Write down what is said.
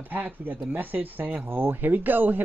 Pack, we got the message saying, oh, here we go, here